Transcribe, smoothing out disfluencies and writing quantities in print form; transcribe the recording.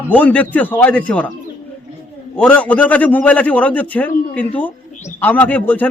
বোন দেখছে, সবাই দেখছে, ওদের কাছে মোবাইল আছে, ওরাও দেখছে, কিন্তু আমাকে বলছে।